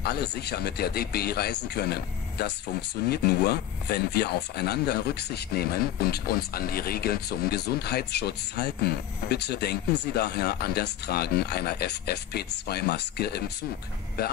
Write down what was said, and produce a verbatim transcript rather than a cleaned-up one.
Alle sicher mit der D B reisen können. Das funktioniert nur, wenn wir aufeinander Rücksicht nehmen und uns an die Regeln zum Gesundheitsschutz halten. Bitte denken Sie daher an das Tragen einer F F P zwei Maske im Zug.